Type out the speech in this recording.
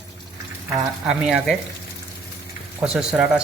আর আমি আগে কচুর ছড়াটা।